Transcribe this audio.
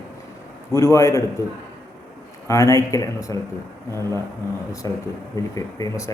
ഗുരുവായൂരടുത്ത് ആനായ്ക്കൽ എന്ന സ്ഥലത്ത് ഉള്ള ഒരു സ്ഥലത്ത് വലിയ ഫേമസ്.